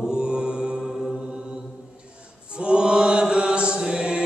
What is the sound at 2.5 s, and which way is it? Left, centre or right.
Mantra, right.